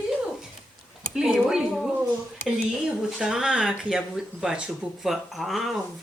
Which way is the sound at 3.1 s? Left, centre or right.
Centre.